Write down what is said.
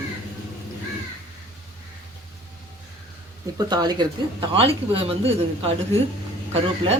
இப்போ தாளிக்கிறதுக்கு தாளிக்கு வந்து இது கடுகு, கருவேப்பிலை,